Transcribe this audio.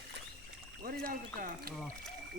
ওরে যাও কাকা।